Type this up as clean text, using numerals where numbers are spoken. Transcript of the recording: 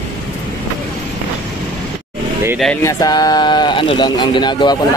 Eh, dahil nga sa ano lang, ang ginagawa ko na